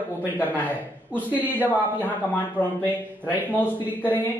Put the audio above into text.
Open करना है। उसके लिए जब आप यहाँ कमांड प्रॉम्प्ट पे right mouse click करेंगे।